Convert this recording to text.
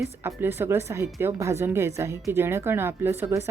आपले सगळं साहित्य भाजून घ्यायचं आहे की जेणेकरून आपलं सगळं.